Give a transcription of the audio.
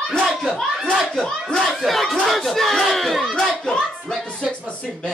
Like a sex machine, man.